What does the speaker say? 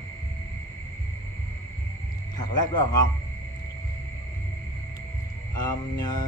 Hạt lép rất là ngon.